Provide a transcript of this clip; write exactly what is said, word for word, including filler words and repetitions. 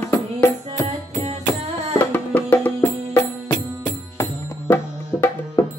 Shri Sathya Sai.